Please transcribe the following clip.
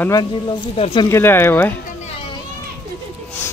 हनुमान जी लोग भी दर्शन के लिए आए हुए हैं।